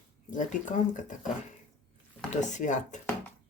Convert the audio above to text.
Запіканка така до свят.